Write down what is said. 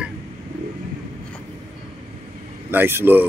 Nice little